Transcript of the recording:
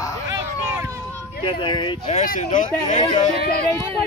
Get there, H. Harrison, don't. Get that H, get that H.